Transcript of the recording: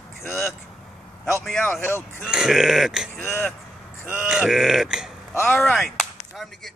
Cook. Help me out, Hill. Cook. Cook. Cook. Cook. Cook. All right. Time to get